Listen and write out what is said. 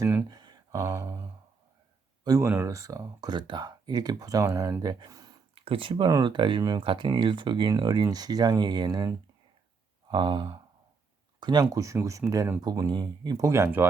의원으로서 그렇다 이렇게 포장을 하는데 그 집안으로 따지면 같은 일족인 어린 시장에게는 그냥 구심구심되는 부분이 보기 안 좋아요.